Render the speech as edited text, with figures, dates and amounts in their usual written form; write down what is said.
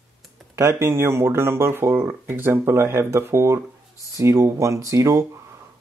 Type in your model number. For example, I have the 4010.